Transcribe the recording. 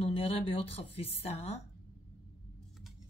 נראה בעוד חפיסה.